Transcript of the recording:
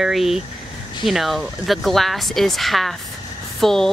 Very, you know, the glass is half full.